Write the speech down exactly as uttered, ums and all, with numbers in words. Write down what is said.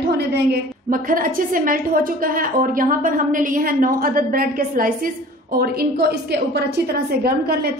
होने देंगे। मक्खन अच्छे से मेल्ट हो चुका है और यहाँ पर हमने लिए हैं नौ अदद ब्रेड के स्लाइसेस और इनको इसके ऊपर अच्छी तरह से गर्म कर लेते।